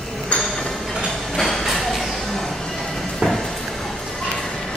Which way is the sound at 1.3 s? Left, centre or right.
Centre.